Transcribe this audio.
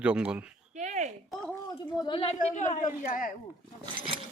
জঙ্গল।